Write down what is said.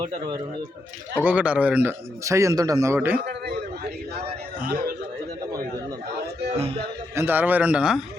ఒక్కొక్కటి 62. సైజ్ ఎంత ఉంటుంది ఒకటి? ఎంత, 62నా?